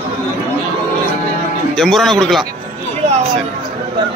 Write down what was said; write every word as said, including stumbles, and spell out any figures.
எண்பது ரூபா கொடுக்கலாம். சரி.